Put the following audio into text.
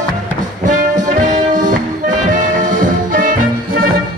(no speech)